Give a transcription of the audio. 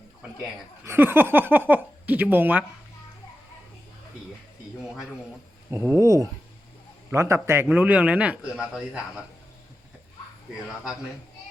คนแก่งอ่ะ กี่ชั่วโมงวะ 4 ชั่วโมง 5 ชั่วโมงมั้ง โอ้โห ร้อนตับแตกไม่รู้เรื่องแล้วเนี่ย ตื่นมาตอนที่ 3อ่ะ ตื่นมาพักนึง